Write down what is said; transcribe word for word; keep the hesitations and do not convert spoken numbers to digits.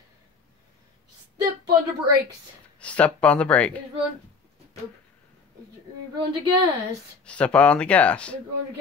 Step on the brakes. Step on the brake. Run, run the gas. Step on the gas. Run the